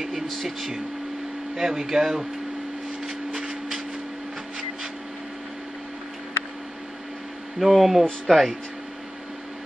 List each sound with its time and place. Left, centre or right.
0.0 s speech: centre
1.5 s speech: centre
7.5 s speech: centre